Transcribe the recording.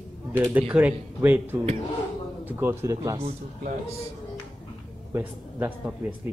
The correct way to go to the class. Go to class. West, that's not Wesley.